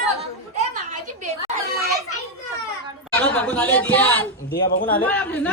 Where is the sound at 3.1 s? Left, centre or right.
Centre.